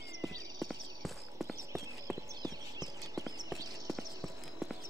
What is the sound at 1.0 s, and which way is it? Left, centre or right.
Clip-clop, centre.